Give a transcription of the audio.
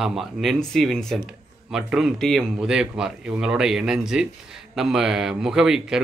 ஆமாம், நென்சி வின்சென்ட் மற்றும் TM Udhayakumar இவங்களோட இணைஞ்சு நம்ம முகவை.